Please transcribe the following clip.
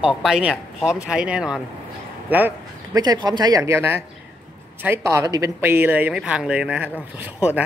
ออกไปเนี่ยพร้อมใช้แน่นอน แล้วไม่ใช่พร้อมใช้อย่างเดียวนะ ใช้ต่อกันอีกเป็นปีเลยยังไม่พังเลยนะฮะต้องขอโทษนะ